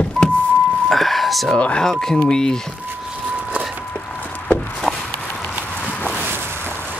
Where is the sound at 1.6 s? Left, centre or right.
Left.